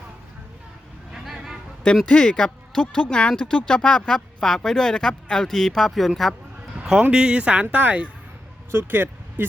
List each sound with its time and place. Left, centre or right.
1.1 s a sound: centre
2.0 s speech: centre
7.0 s speech: centre
8.7 s speech: right